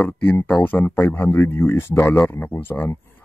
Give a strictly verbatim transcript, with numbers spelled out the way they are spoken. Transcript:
thirteen thousand five hundred U S dollar na kung saan.